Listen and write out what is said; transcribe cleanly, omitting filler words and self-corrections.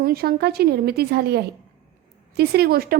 शंखाची निर्मिती झाली आहे. तिसरी गोष्ट.